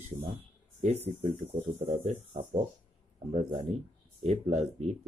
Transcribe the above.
Seema S equal to কত দাঁড়াবে? Half of, আমরা জানি, এ প্লাস বি।